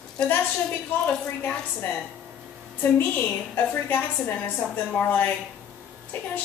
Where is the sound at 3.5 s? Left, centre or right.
Left.